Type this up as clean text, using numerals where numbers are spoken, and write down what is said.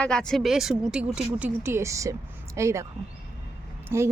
গাছে বেশ গুটি গুটি গুটি গুটি এসছে, এই দেখো।